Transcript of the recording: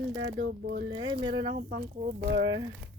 Double. Eh, meron akong pang cover.